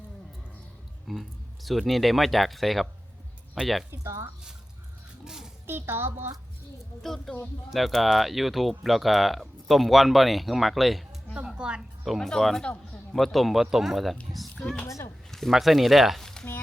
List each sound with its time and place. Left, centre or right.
1.0 s speech: centre
3.9 s speech: right
5.2 s a sound: centre
5.6 s a child's voice: right
7.0 s speech: centre
11.4 s a woman's voice: centre
12.0 s speech: centre
14.8 s speech: left
15.3 s speech: centre